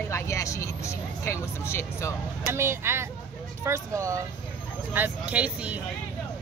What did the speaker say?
Like, yeah, she came with some shit. So I mean, first of all, Casey.